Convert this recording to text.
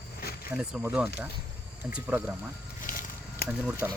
ನನ್ನ ಹೆಸರು ಮಧು ಅಂತ, ಹಂಚಿಪುರ ಗ್ರಾಮ, ನಂಜನಗೂಡು ತಾಲೂಕು.